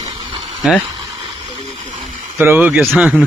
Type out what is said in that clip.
हैं प्रभु किसान।